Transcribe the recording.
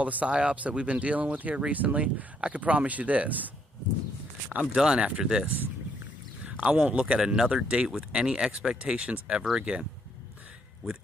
All the psyops that we've been dealing with here recently, I can promise you this. I'm done after this. I won't look at another date with any expectations ever again. With